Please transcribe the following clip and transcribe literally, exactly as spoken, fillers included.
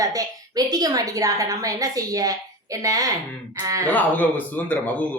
வெட்டிக்க மாட்டேங்கிறாங்க. நம்ம என்ன செய்ய? என்ன? ம். இதெல்லாம் அவங்க அவங்க சுதந்திரம், அவங்க.